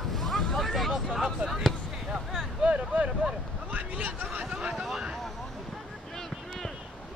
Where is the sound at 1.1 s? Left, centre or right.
Centre.